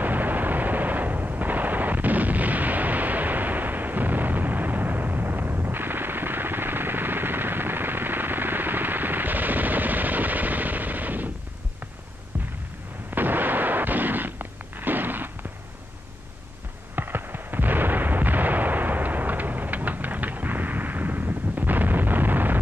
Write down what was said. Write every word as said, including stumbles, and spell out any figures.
(no speech)